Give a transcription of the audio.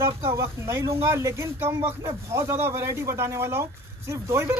आपका वक्त नहीं लूंगा, लेकिन कम वक्त में बहुत ज्यादा वैरायटी बताने वाला हूँ। सिर्फ दो ही।